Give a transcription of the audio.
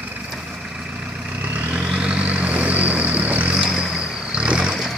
(no speech)